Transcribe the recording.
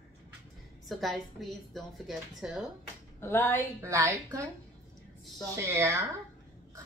So guys, please don't forget to like, share,